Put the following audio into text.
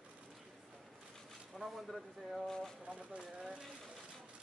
손 한번 들어주세요. 손 한번 더 예.